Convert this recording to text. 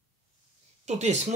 Тут есть